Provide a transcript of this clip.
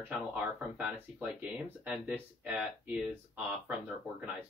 Channel are from Fantasy Flight Games, and this is from their organized